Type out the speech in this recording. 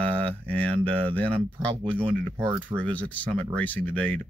And then I'm probably going to depart for a visit to Summit Racing today to